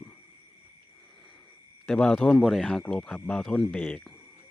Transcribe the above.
แต่บ่าวโทนบ่ได้หักหลบครับบ่าวโทนเบรก